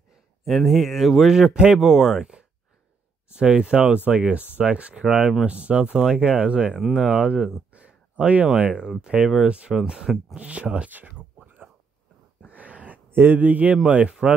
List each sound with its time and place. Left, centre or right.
0.5 s speech: centre
5.2 s speech: centre
5.5 s speech: right
7.7 s a sound: right
8.5 s speech: centre
12.4 s a sound: right
13.1 s speech: right; by 14.3 s centre